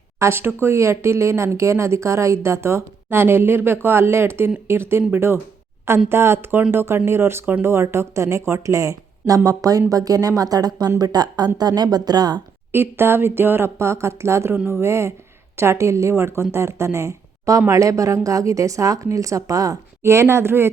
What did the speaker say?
ಅಷ್ಟಕ್ಕೂ ಈ ಹಟ್ಟಿಲಿ ನನಗೇನು ಅಧಿಕಾರ ಇದ್ದಾತೋ? ನಾನು ಎಲ್ಲಿರಬೇಕೋ ಅಲ್ಲೇ ಇರ್ತೀನಿ ಬಿಡು ಅಂತ ಹತ್ಕೊಂಡು ಕಣ್ಣೀರು ಒರೆಸ್ಕೊಂಡು ಹೊರಟೋಗ್ತಾನೆ ಕೊಟ್ಲೆ. ನಮ್ಮಪ್ಪನ ಬಗ್ಗೆನೇ ಮಾತಾಡಕ್ಕೆ ಬಂದ್ಬಿಟ್ಟ ಅಂತಾನೆ ಭದ್ರ. ಇತ್ತ ವಿದ್ಯಾವರಪ್ಪ ಕತ್ಲಾದ್ರೂ ಚಾಟಿಯಲ್ಲಿ ಹೊಡ್ಕೊತಾ ಇರ್ತಾನೆ. ಅಪ್ಪ, ಮಳೆ ಬರಂಗಾಗಿದೆ, ಸಾಕು ನಿಲ್ಸಪ್ಪ, ಏನಾದರೂ.